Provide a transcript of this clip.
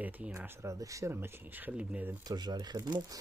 30 10، داكشي راه ما كاينش. خلي بنادم التجار يخدموا.